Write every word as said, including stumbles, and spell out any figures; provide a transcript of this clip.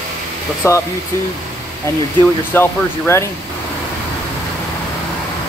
What's up, YouTube? And your do-it-yourselfers, you ready?